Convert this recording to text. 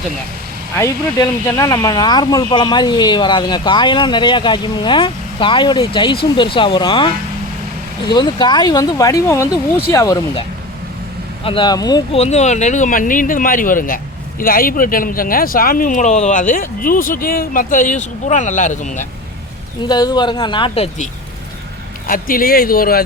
Hybrid எலுமிச்சைன்னா நம்ம normal பழம் மாதிரி வராதுங்க. காயெல்லாம் நிறையா காய்க்குமுங்க. காயோடைய சைஸும் பெருசாக வரும். இது வந்து காய் வந்து வடிவம் வந்து ஊசியாக வருமுங்க. அந்த மூக்கு வந்து நெடுகமாக நீண்டது மாதிரி வருங்க. இது ஹைப்ரிட் எலுமிச்சங்க. சாமி கும்பிட உதவாது. ஜூஸுக்கு மற்ற யூஸுக்கு பூரா நல்லா இருக்குமுங்க. இந்த இது வருங்க நாட்டு அத்தி. அத்திலேயே இது ஒரு.